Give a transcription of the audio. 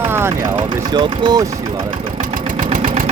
Oby się opuścił, ale to.